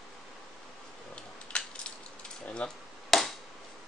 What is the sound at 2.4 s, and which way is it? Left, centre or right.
Speech, centre.